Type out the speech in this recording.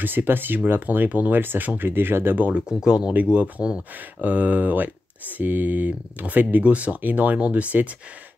Je sais pas si je me la prendrai pour Noël, sachant que j'ai déjà d'abord le Concorde en Lego à prendre. Ouais, c'est... En fait, Lego sort énormément de sets.